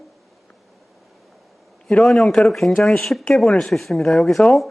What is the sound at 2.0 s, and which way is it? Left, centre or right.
Speech, centre.